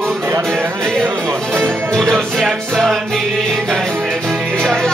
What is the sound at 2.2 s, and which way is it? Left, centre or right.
Music, centre.